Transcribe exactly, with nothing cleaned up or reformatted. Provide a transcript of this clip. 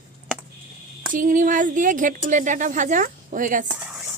চিংড়ি মাছ দিয়ে ঘেটকুলের ডাঁটা ভাজা হয়ে গেছে।